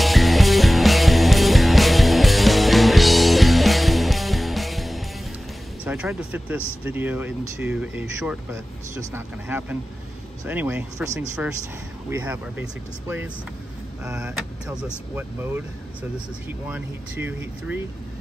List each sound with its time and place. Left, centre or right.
0.0 s music: centre
5.9 s speech: centre
14.0 s speech: centre